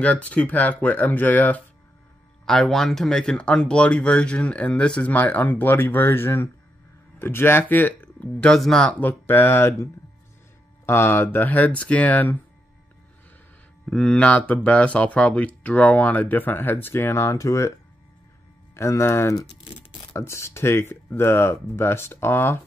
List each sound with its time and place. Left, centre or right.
0.0 s speech: centre
2.4 s speech: centre; by 8.5 s left
8.5 s speech: centre
9.0 s speech: left
10.9 s speech: left
13.8 s speech: centre; by 17.7 s left
18.8 s speech: left